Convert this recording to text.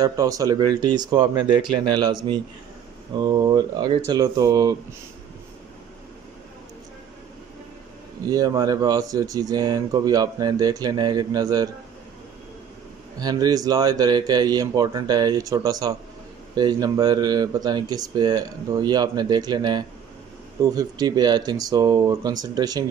Of solubility, इसको आपने देख लेना है लाजमी। और आगे चलो तो ये हमारे पास जो चीज़ें हैं इनको भी आपने देख लेना है एक नज़र। हेनरीज लॉ इधर एक है, ये इंपॉर्टेंट है, ये छोटा सा पेज नंबर पता नहीं किस पे है, तो ये आपने देख लेना है, 250 पे I think so. और कंसंट्रेशन।